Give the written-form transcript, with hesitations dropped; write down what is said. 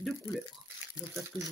De couleurs. Donc, parce que je